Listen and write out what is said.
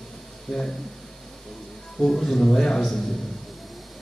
Ve bu uzun havayı arz ediyorum.